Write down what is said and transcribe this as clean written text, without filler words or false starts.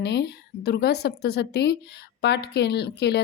दुर्गा सप्तशती पाठ केल्या.